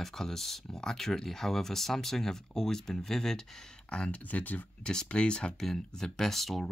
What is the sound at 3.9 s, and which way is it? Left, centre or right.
Speech, left.